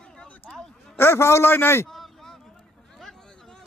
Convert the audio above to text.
এই ফাউল হয় নাই।